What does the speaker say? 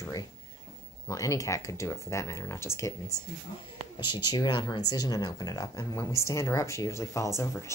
Well, any cat could do it for that matter, not just kittens. But she chewed on her incision and opened it up, and when we stand her up, she usually falls over.